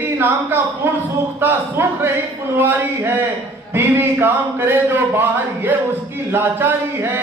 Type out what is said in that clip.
नाम का फूल सूखता सूख रही फुलवारी है, बीवी काम करे जो बाहर ये उसकी लाचारी है।